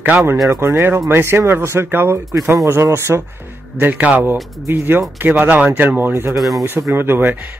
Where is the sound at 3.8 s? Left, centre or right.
Centre.